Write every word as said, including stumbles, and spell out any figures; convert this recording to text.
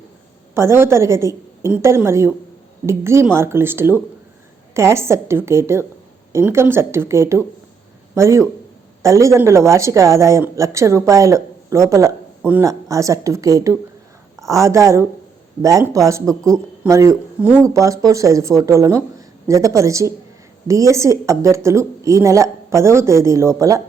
పదవ తరగతి, ఇంటర్ మరియు డిగ్రీ మార్కు లిస్టులు, caste certificate, income certificate మరియు తల్లిదండ్రుల వార్షిక ఆదాయం లక్ష రూపాయల లోపల ఉన్న ఆ certificate, Aadhaar, bank passbook మరియు మూడు పాస్పోర్ట్ సైజు ఫోటోలను జతపరిచి డిఎస్సి అభ్యర్థులు ఈ నెల పదవ తేదీ లోపల.